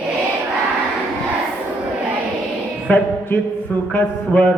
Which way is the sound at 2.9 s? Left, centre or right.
Left.